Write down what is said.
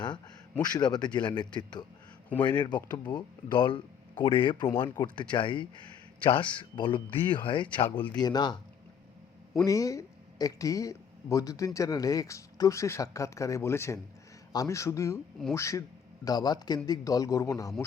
মুর্শিদাবাদের জেলা নেতৃত্ব। হুমায়ুনের বক্তব্য, দল করে প্রমাণ করতে চাই চাষ বলদ দিয়ে হয়, ছাগল দিয়ে না। উনি একটি বৈদ্যুতিন চ্যানেলে এক্সক্লুসিভ সাক্ষাৎকারে বলেছেন, আমি শুধু মুর্শিদাবাদ কেন্দ্রিক দল গড়ব না।